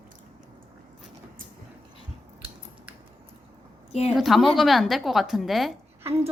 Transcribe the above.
이거 다 먹으면 안 될 것 같은데. 한.